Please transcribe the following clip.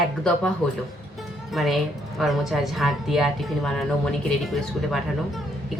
এক দফা হলো, মানে ঘর মোছা, ঝাঁট দেওয়া, টিফিন বানানো, মনিকে রেডি করে স্কুলে পাঠানো।